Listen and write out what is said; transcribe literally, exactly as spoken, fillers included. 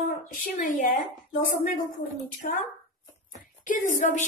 Przenosimy je do osobnego kurniczka, kiedy zrobi się.